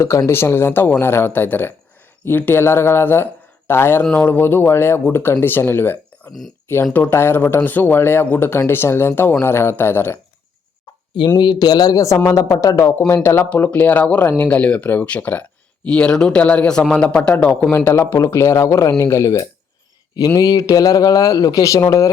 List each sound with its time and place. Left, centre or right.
0.3 s speech: left
11.3 s a man's voice: left
13.5 s speech: centre
17.7 s speech: left
20.1 s a man's voice: left